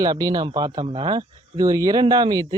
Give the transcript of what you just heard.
அப்படின்னு நம்ம பார்த்தோம்னா இது ஒரு இரண்டாம் ஈத்து.